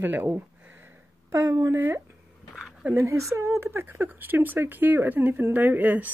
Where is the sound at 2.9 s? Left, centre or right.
Right.